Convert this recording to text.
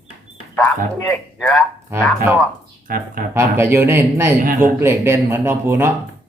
3 4เหลือ ครับ สามตัว ครับครับ ครับก็อยู่ในกลุ่มเลขเด่นเหมือนเนาะปูเนาะ